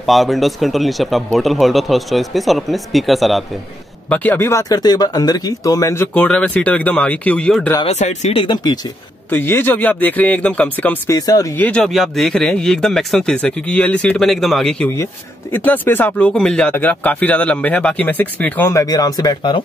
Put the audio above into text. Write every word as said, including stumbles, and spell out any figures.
Power Windows control, नीचे अपना बोतल होल्डर, थोड़ा स्टोरेज स्पेस और अपने स्पीकर आ आते हैं। बाकी अभी बात करते हैं एक बार अंदर की, तो मैंने जो को ड्राइवर सीट है एकदम आगे की हुई है और driver side seat एकदम पीछे। तो ये जो अभी आप देख रहे हैं एकदम कम से कम स्पेस है, और ये जो अभी आप देख रहे हैं ये एकदम मैक्सिमम स्पेस है, क्योंकि ये वाली सीट मैंने एकदम आगे की हुई है। तो इतना स्पेस आप लोगों को मिल जाता है अगर आप काफी ज्यादा लंबे हैं। बाकी मैं सिक्स फीट का हूँ, मैं भी आराम से बैठ पा रहा हूँ।